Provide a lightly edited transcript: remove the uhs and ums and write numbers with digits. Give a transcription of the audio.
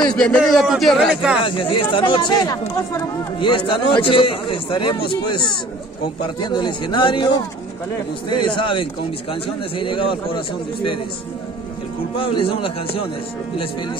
Bienvenido a tu tierra. Gracias. Y esta noche estaremos pues compartiendo el escenario. Como ustedes saben, con mis canciones he llegado al corazón de ustedes. El culpable son las canciones. Y les felicito.